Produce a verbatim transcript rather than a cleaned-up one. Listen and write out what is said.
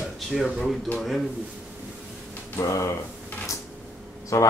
Chill, bro. We doing interview. But uh, so like.